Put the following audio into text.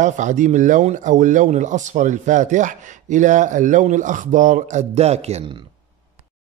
عديم اللون أو اللون الأصفر الفاتح إلى اللون الأخضر الداكن.